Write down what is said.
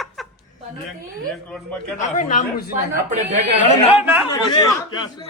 Bank લોનમાં ક્યાં આપણે નામ પૂછી નાખ. આપણે ભેગા. નામ પૂછ્યું.